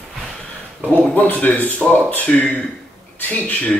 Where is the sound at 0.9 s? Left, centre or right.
Left.